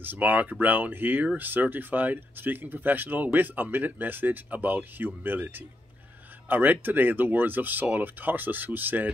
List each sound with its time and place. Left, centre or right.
0.0 s speech: right